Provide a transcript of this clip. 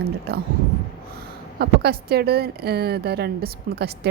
കേട്ടോ. അപ്പോൾ കസ്റ്റേർഡ് ഇതാ 2 സ്പൂൺ കസ്റ്റേർഡ്.